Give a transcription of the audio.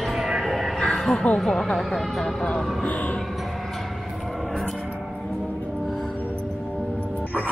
Oh, wow.